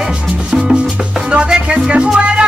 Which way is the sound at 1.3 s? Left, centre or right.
Centre.